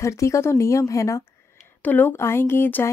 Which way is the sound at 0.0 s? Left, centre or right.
Left.